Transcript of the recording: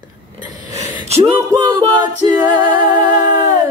Chukwu gbochie.